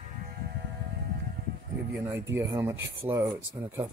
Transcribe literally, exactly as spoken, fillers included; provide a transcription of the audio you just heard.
I'll give you an idea how much flow. It's been a couple.